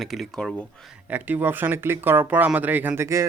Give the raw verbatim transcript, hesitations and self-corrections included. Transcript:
Click করব। Active অপশানে click করার পর আমাদের এখান থেকে।